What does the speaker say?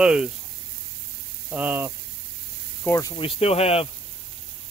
Those. Of course, we still have